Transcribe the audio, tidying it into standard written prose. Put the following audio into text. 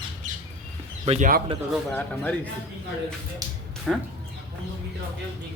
બાકી આપણે તો જો ભાઈ આટા મારી છે. હા.